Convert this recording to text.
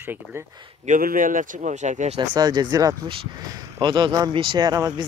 Şekilde. Gömülmeyenler çıkmamış arkadaşlar. Sadece zil atmış. O da o zaman bir işe yaramaz. Biz